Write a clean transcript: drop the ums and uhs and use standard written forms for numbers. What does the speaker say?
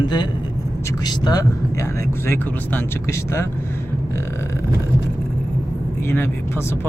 Çıkışta, yani Kuzey Kıbrıs'tan çıkışta yine bir pasaport.